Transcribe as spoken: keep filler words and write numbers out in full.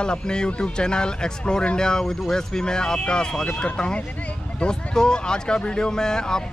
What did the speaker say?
अपने YouTube channel Explore India with O S P में आपका स्वागत करता हूं। दोस्तों, आज का वीडियो में आप।